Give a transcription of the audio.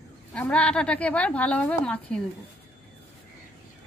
আমরা আটাটাকে এবার ভালোভাবে মাখিয়ে নেব।